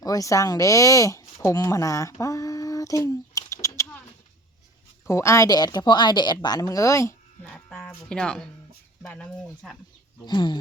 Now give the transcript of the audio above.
โอ้ย สั่งเด้ ผมหั้นนะ ป้าทิ้ง ผู้อายแดดก็พออายแดดบาดนี้มึงเอ้ย หน้าตาบ่ พี่น้อง คือบ้านนาโมงซ้ำ